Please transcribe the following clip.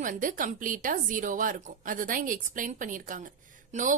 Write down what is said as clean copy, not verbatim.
வந்து கம்ப்ளீட்டா ஜீரோவா இருக்கும். அதுதான் இங்க எக்ஸ்பிளைன் பண்ணிருக்காங்க. நோ.